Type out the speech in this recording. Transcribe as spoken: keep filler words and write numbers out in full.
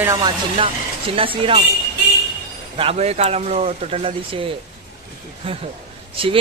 మా చిన్న చిన్న శ్రీరామ్ రాబోయే కాలంలో తొట్టెలో తీసే శివి.